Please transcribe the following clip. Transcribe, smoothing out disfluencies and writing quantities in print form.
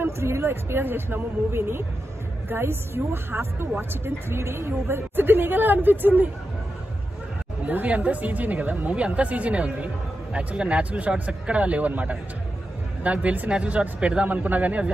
మేము 3Dలో ఎక్స్పీరియన్స్ చేసినాము మూవీని. Guys, you have to watch it in 3D. You will. Siddhi, నీకెలా అనిపించింది? మూవీ అంతా సీజీనే కదా, మూవీ అంతా సీజీనే ఉంది. యాక్చువల్గా న్యాచురల్ షాట్స్ ఎక్కడ లేవు అనమాట. నాకు తెలిసి న్యాచురల్ షాట్స్ పెడదాం అనుకున్నా కానీ అది.